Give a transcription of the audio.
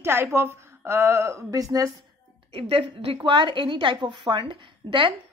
Type of business, if they require any type of fund, then